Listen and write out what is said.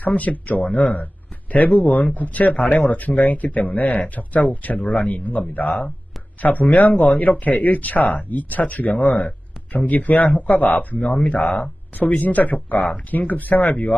30조 원은 대부분 국채 발행으로 충당했기 때문에 적자국채 논란이 있는 겁니다. 자, 분명한 건 이렇게 1차, 2차 추경은 경기 부양 효과가 분명합니다. 소비 진작 효과, 긴급 생활비와